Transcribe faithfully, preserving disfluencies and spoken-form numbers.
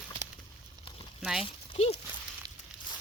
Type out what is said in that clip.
ไหน พี่